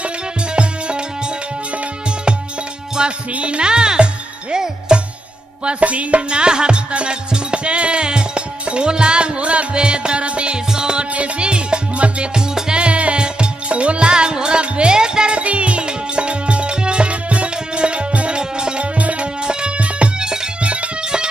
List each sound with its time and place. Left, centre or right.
0.6 s music: right
3.0 s music: centre
3.3 s speech: right
5.7 s music: right
6.4 s music: right
18.9 s music: right
19.4 s music: right